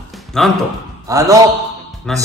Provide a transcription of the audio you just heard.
なんとあの。